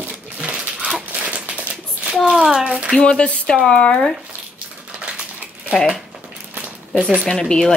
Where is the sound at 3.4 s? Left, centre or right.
Centre.